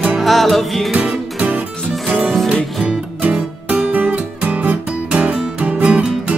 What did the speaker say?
I love you, Susie Q.